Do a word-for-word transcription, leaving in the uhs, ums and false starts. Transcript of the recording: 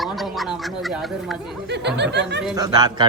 વાંઢો માણા મનોજ હાજરમાં છે. તેમ છે નહીં. દાંત કાઢ.